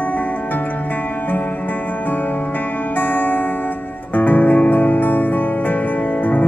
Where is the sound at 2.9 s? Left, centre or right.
Left.